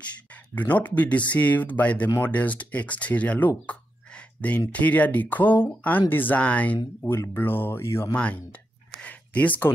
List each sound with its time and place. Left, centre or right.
0.6 s speech: left
7.0 s speech: left
8.1 s speech: centre